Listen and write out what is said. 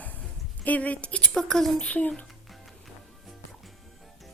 Evet, iç bakalım suyunu.